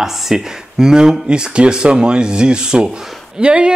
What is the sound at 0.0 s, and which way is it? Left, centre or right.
Speech, centre.